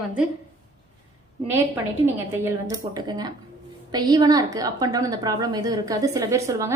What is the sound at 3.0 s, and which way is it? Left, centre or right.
A woman's voice, centre.